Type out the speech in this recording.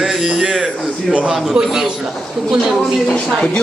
І є погано для наших. Ходілка. Таку не робіть.